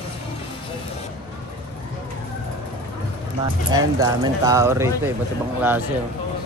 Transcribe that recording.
Ayan, daming tao rito, iba't ibang klase. Oh.